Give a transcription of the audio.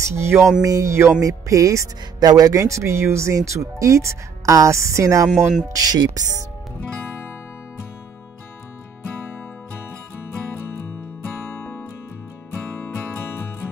Yummy, yummy paste that we're going to be using to eat our cinnamon chips.